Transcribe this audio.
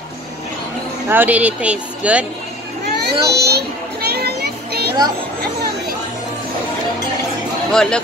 How did it taste? Good? Mommy, can I have your steak? I'm hungry. Oh, look.